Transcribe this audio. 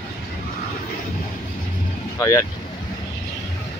Проверки.